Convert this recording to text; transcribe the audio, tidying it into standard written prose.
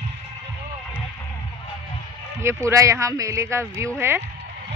ये पूरा यहाँ मेले का व्यू है।